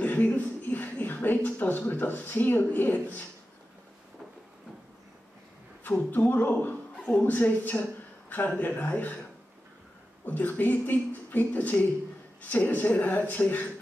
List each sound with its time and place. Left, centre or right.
0.0 s speech: left
5.9 s speech: left
7.0 s speech: centre
7.3 s speech: left